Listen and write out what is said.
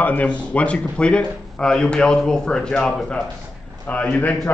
And then once you complete it, you'll be eligible for a job with us. You then come.